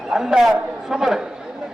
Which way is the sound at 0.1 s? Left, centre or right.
Centre.